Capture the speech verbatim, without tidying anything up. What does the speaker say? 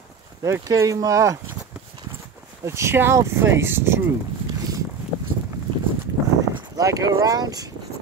There came uh, a child face through, like around.